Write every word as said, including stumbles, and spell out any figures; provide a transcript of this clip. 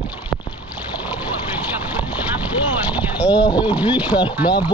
Pô, perdi a prancha na boa minha ali. Ah, eu vi, cara. Na